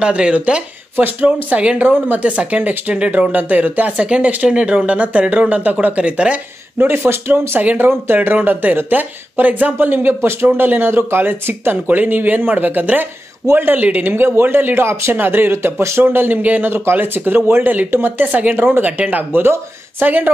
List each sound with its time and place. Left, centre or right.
0.0 s speech: right
0.9 s speech: right
7.1 s speech: right
7.6 s speech: right
14.9 s speech: right
15.1 s speech: right
15.5 s speech: right
16.0 s speech: right
18.3 s speech: right
18.9 s speech: right
19.3 s speech: right